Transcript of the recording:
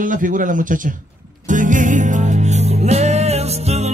Una figura a la muchacha.